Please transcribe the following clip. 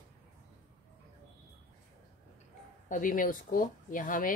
अभी मैं उसको यहाँ में।